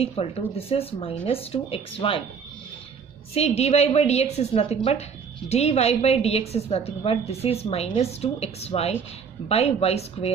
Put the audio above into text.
Equal to this is minus 2xy. See, dy by dx is nothing but this is minus 2xy by y square.